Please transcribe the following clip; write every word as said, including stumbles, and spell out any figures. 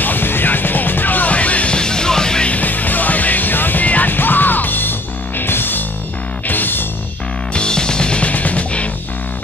Of the asphalt. You're weak, you're weak, you're weak of the asphalt.